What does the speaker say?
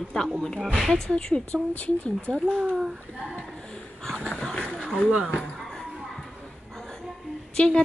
到，我们就要开车去中轻井泽啦。好冷，好冷，好冷哦！今天应该。